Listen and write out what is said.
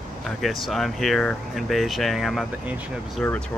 Okay, so I'm here in Beijing. I'm at the ancient observatory.